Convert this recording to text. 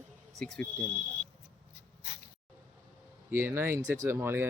650 అండి. ఏదైనా ఇన్సెట్స్ మామూలుగా.